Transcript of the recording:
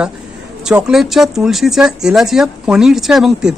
Chocolate চা, তুলসী চা, এলাচি চা, পনির চা এবং তেঁতুল।